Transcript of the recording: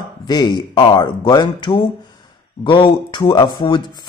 They are going to go to a food.